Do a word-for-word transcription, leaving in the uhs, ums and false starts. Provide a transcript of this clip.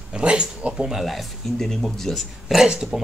Rest upon my life in the name of Jesus. Rest upon